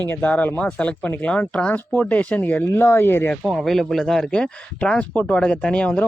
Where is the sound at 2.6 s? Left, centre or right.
Left.